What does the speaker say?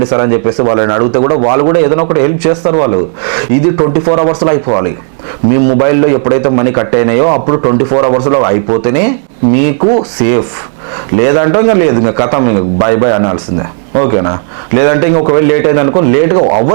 Sir అని చెప్పేసి వాళ్ళని అడిగితే కూడా వాళ్ళు కూడా ఏదైనా ఒకటి హెల్ప్ చేస్తారు వాళ్ళు. ఇది 24 అవర్స్లో అయిపోవాలి. మీ మొబైల్లో ఎప్పుడైతే మనీ కట్ అయినాయో అప్పుడు 24 అవర్స్లో అయిపోతేనే మీకు సేఫ్. లేదంటే ఇంకా లేదు, ఇంకా కథం, ఇంకా బై బై అనాల్సిందే. ఓకేనా? లేదంటే ఇంకా ఒకవేళ లేట్ అయింది అనుకో, లేట్గా.